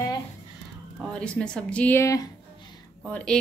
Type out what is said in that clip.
और इसमें सब्जी है और एक।